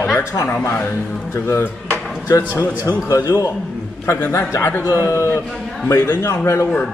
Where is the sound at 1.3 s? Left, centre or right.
Left.